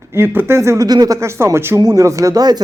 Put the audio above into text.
І претензія в людини така ж сама, чому не розглядається.